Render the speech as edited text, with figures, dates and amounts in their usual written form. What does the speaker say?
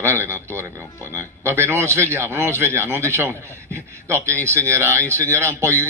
Allenatore prima o poi, dai. Vabbè, non lo svegliamo, non lo svegliamo, non diciamo no, che insegnerà un po' i